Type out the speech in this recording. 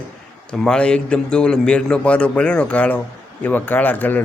તો માળે એકદમ તો ઓલો મેરનો પારો પડ્યો ને કાળો, એવા કાળા કલર.